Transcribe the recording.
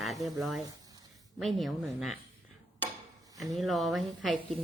อาดเรียบร้อย ไม่เหนียวเหนอะหนะ อันนี้รอไว้ให้ใครกิน